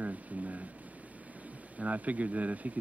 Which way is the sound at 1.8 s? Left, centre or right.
Right.